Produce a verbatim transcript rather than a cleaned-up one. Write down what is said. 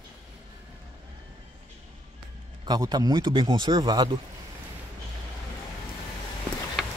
O carro tá muito bem conservado.